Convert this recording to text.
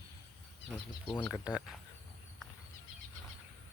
இது வந்து பூவன்கட்டை.